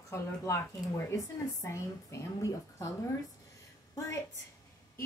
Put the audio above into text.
Color blocking, where it's in the same family of colors, but